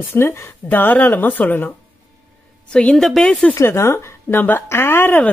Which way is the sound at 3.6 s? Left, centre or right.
Left.